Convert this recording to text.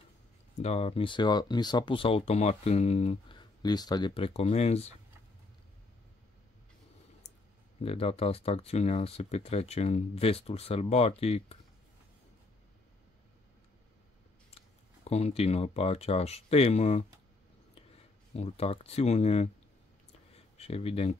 Da, mi s-a pus automat în lista de precomenzi. De data asta acțiunea se petrece în vestul sălbatic. Continuă pe aceeași temă, multă acțiune și evident.